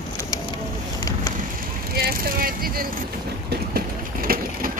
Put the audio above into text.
Yeah, so I didn't.